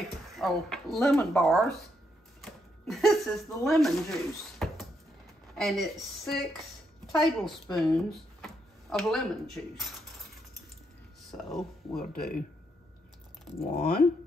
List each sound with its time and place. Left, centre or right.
0.4 s speech: centre
12.0 s speech: left
13.7 s speech: left